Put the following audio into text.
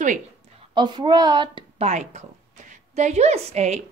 3. Off-road vehicle. The USA.